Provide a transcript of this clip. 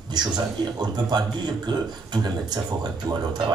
Des choses à dire. On ne peut pas dire que tous les médecins font correctement leur travail.